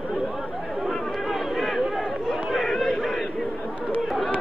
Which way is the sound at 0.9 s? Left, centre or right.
Centre.